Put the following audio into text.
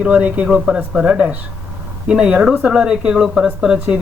ಇರುವ ರೇಖೆಗಳು ಪರಸ್ಪರ ಡ್ಯಾಶ್. ಇನ್ನು ಎರಡೂ ಸರಳ ರೇಖೆಗಳು ಪರಸ್ಪರ.